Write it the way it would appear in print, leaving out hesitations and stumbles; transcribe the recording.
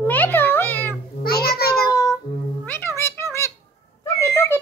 মেটো।